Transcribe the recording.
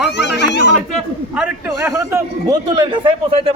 আর একটু, এখন তো বোতলের কাছে পৌঁছাইতে।